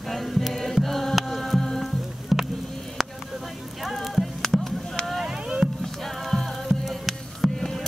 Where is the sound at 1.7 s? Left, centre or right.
Centre.